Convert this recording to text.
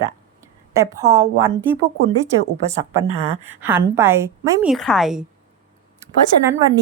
อะ แต่พอวันที่พวกคุณได้เจออุปสรรคปัญหาหันไปไม่มีใคร เพราะฉะนั้นวัน